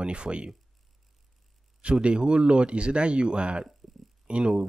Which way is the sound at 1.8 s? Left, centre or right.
Right.